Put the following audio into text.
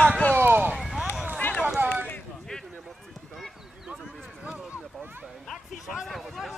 Marco! Und er macht sich Gedanken, wie man es am besten einbaut, und er baut es da ein.